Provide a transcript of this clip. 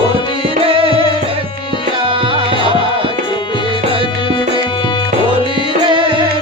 होली रे रसिया आज बिरज में होली रे।